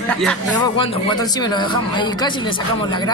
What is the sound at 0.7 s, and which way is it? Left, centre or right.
A man's voice, centre.